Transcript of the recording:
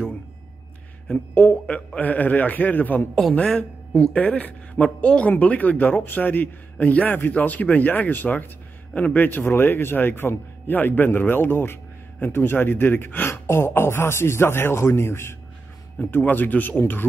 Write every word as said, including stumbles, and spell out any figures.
Doen. En oh, hij reageerde van, oh nee, hoe erg. Maar ogenblikkelijk daarop zei hij, en jij Vitalski, ben jij geslacht? En een beetje verlegen zei ik van, ja, ik ben er wel door. En toen zei die Dirk, oh, alvast is dat heel goed nieuws. En toen was ik dus ontroerd.